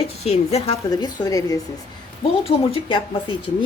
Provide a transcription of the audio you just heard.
Çiçeğinize haftada bir su verebilirsiniz. Bol tomurcuk yapması için.